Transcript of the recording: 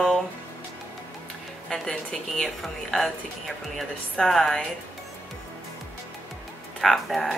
And then taking it from the other, taking hair from the other side, top back.